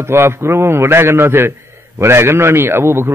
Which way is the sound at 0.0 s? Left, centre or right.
Right.